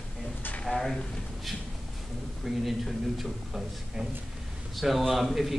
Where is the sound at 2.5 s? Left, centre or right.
Centre.